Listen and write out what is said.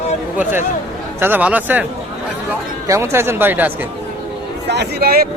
উপর চাইছেন। চাচা ভালো আছেন? কেমন চাইছেন ভাই এটা আজকে? চাষি ভাই।